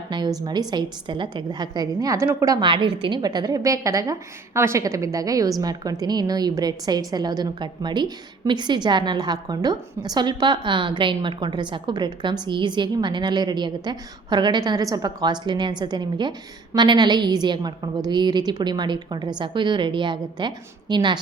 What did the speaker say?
Use ಮಾಡಿ ಸೈಡ್ಸ್ದೆಲ್ಲ ತೆಗೆದು ಹಾಕ್ತಾಯಿದ್ದೀನಿ. ಅದನ್ನು ಕೂಡ ಮಾಡಿರ್ತೀನಿ, ಬಟ್ ಆದರೆ ಬೇಕಾದಾಗ ಅವಶ್ಯಕತೆ ಬಿದ್ದಾಗ ಯೂಸ್ ಮಾಡ್ಕೊತೀನಿ. ಇನ್ನು ಈ ಬ್ರೆಡ್ ಸೈಡ್ಸ್ ಎಲ್ಲದನ್ನು ಕಟ್ ಮಾಡಿ ಮಿಕ್ಸಿ ಜಾರ್ನಲ್ಲಿ ಹಾಕ್ಕೊಂಡು ಸ್ವಲ್ಪ ಗ್ರೈಂಡ್ ಮಾಡಿಕೊಂಡ್ರೆ ಸಾಕು. ಬ್ರೆಡ್ ಕ್ರಮ್ಸ್ ಈಸಿಯಾಗಿ ಮನೆಯಲ್ಲೇ ರೆಡಿ ಆಗುತ್ತೆ. ಹೊರಗಡೆ ತಂದರೆ ಸ್ವಲ್ಪ ಕಾಸ್ಟ್ಲಿನೇ ಅನಿಸುತ್ತೆ ನಿಮಗೆ, ಮನೆಯಲ್ಲೇ ಈಸಿಯಾಗಿ ಮಾಡ್ಕೊಳ್ಬೋದು. ಈ ರೀತಿ ಪುಡಿ ಮಾಡಿ ಇಟ್ಕೊಂಡ್ರೆ ಸಾಕು, ಇದು ರೆಡಿ ಆಗುತ್ತೆ. ಇನ್ನು.